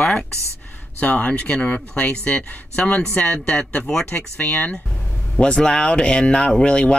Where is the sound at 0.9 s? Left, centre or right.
Left.